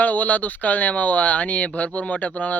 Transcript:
ओला दुष्काळ नेमावा आणि भरपूर मोठ्या प्रमाणात.